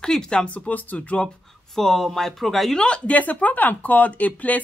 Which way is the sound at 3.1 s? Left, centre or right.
Left.